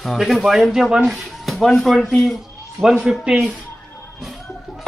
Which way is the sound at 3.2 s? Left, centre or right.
Centre.